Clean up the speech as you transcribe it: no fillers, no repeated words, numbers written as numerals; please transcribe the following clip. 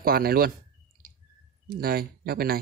Quạt này luôn. Đây, jack bên này.